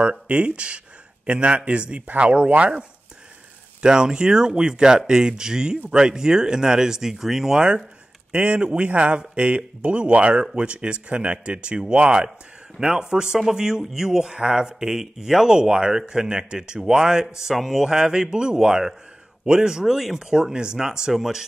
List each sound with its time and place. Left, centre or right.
0.0 s speech: right
3.8 s speech: centre
12.7 s speech: centre
13.0 s speech: centre
17.6 s speech: centre
17.8 s speech: centre